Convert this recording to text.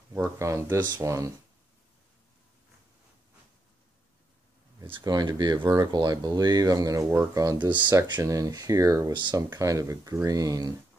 Work on this one. It's going to be a vertical, I believe. I'm going to work on this section in here with some kind of a green.